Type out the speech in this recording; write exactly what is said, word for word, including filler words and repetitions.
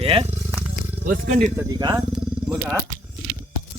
ಹೊಸ್ಕೊಂಡಿರ್ತದ ಈಗ ಮಗ.